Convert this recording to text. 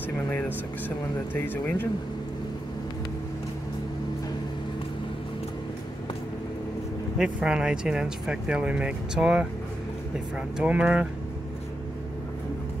7 litre 6-cylinder diesel engine. Left front 18-inch factory alloy mag tyre, left front door mirror.